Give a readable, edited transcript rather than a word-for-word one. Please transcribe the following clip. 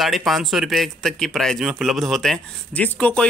550 रुपये तक की प्राइस में उपलब्ध होते हैं। जिसको कोई